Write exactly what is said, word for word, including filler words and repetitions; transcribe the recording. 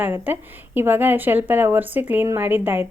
ಆಗುತ್ತೆ. ಇವಾಗ ಶೆಲ್ಫೆಲ್ಲ ಒರೆಸಿ ಕ್ಲೀನ್ ಮಾಡಿದ್ದಾಯಿತು.